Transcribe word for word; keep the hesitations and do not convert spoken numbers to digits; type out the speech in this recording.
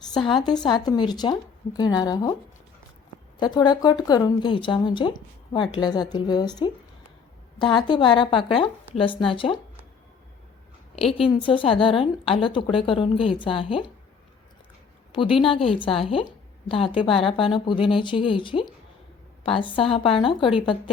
सहा ते सात मिरच्या घेणार आहोत. त्या थोड्या कट करून घ्यायच्या म्हणजे वाटल्या जातील व्यवस्थित. दहा ते बारा पाकळ्या लसणाच्या, एक इंच साधारण आलं तुकडे करून घ्यायचं आहे. पुदिना घ्यायचा आहे, दहा ते बारा पानं पुदिन्याची घ्यायची, पाच सहा पानं कढीपत्त्या.